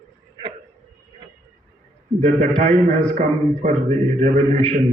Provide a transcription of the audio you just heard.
That the time has come for the revolution.